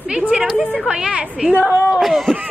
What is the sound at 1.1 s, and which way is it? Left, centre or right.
Speech, right.